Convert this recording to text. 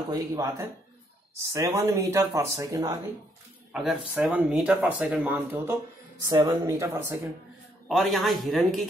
को एक ही बात है, 7 मीटर पर सेकंड आ गई। अगर 7 मीटर पर सेकंड मानते हो तो 7 मीटर पर सेकंड। और यहाँ हिरन की।